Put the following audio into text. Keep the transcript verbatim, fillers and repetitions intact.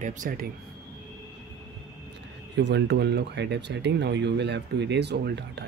App setting. You want to unlock hide app setting. Now you will have to erase all data.